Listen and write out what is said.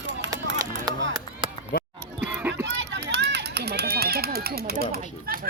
Смена. Тёма, давай, давай, Тёма, давай. Давай, Машуль.